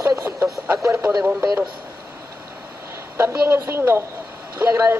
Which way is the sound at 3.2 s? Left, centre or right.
Right.